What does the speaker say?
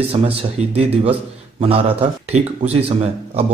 जिस समय शहीदी दिवस मना रहा था, ठीक उसी समय।